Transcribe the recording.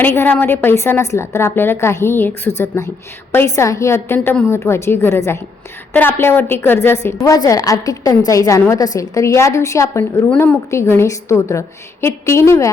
आणि घरामध्ये पैसा नसला तर आपल्याला काहीही एक सुचत नाही. पैसा ही अत्यंत महत्त्वाची गरज आहे. तर आपल्यावरती कर्ज असेल किंवा जर आर्थिक टंचाई जाणवत असेल तर या दिवशी आपण ऋणमुक्ती गणेश स्तोत्र हे 3 वेळा.